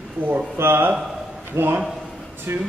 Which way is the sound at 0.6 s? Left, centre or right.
Right.